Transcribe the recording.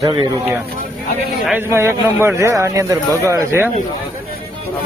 26 રૂપિયા. સાઈઝમાં એક નંબર છે. આની અંદર બગાડ છે.